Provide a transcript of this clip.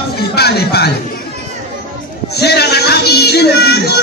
Ni pale pale. Shera na CUF ni vile vile.